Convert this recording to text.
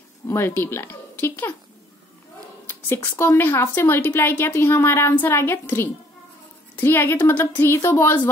Multiply, ठीक है। 6 को हमने हाफ से मल्टीप्लाई किया तो यहाँ हमारा आंसर आ गया 3। 3 आ गया तो मतलब 3 तो बॉल्स।